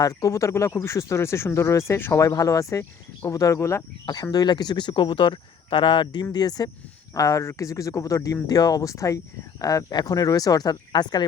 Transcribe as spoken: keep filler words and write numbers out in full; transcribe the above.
আর কবুতরগুলো খুবই সুস্থ রয়েছে, সুন্দর রয়েছে, সবাই ভালো আছে কবুতরগুলা আলহামদুলিল্লাহ। কিছু কিছু কবুতর তারা ডিম দিয়েছে, আর কিছু কিছু কবুতর ডিম দেওয়া অবস্থায় এখনই রয়েছে, অর্থাৎ আজকাল।